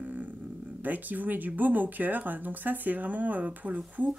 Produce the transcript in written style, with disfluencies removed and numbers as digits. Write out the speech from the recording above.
qui vous met du baume au cœur. Donc ça, c'est vraiment pour le coup.